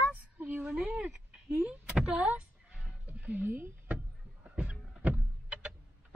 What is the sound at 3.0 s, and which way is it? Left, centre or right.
Music, right.